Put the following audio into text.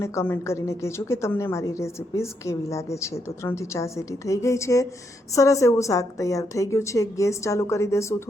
Comment કરીને કહેજો કે તમને મારી રેસિપીઝ કેવી લાગે છે. તો 3થી 4 સીટી થઈ ગઈ છે. સરસ એવું શાક તૈયાર થઈ ગયું છે. ગેસ ચાલુ કરી દેશું.